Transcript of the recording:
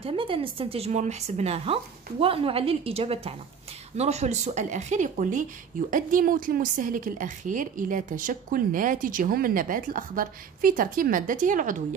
ماذا نستنتج مور ما حسبناها ونعلل الإجابة تاعنا؟ نروح للسؤال الأخير، يقول لي يؤدي موت المستهلك الأخير إلى تشكل ناتج يهم النبات الأخضر في تركيب مادته العضوية.